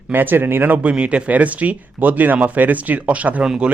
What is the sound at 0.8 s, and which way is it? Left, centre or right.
Speech, right.